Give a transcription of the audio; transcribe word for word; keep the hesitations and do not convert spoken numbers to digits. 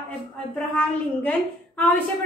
Abraham Lincoln ആവശ്യപ്പെട്ടു.